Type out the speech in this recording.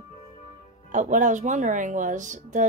What I was wondering was,